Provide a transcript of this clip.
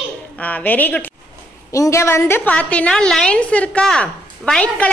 Very good. இங்க வந்து பாத்தீங்கன்னா லைன்ஸ் இருக்கா? White colour.